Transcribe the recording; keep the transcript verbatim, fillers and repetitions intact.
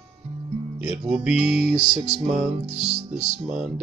It will be six months this Monday.